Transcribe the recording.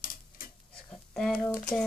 Let's cut that open.